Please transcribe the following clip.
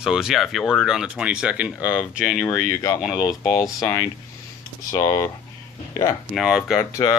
So it was, yeah, if you ordered on the 22nd of January, you got one of those balls signed. So yeah, now I've got